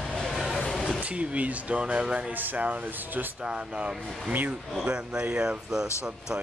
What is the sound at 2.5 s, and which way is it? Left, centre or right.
Speech, right.